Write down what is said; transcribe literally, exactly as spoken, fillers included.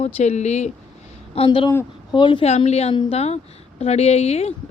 చెల్లి అందరం whole family అంతా రెడీ అయ్యి.